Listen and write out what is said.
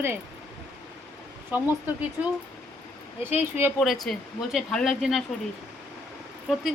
সমস্ত কিছু এসেই শুয়ে পড়েছে, বলছে ভাল লাগছে না শরীর। সত্যি।